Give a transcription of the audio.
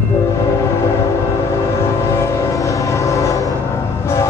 (no speech)